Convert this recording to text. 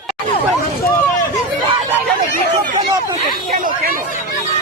কেন কেন?